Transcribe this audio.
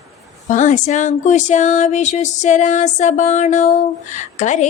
പാശാങ്കുശാവിഷുശരാസബാണൗ. കരേ.